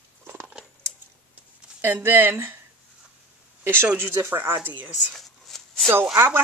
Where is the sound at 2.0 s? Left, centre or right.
Right.